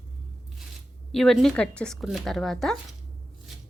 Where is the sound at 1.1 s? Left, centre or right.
Centre.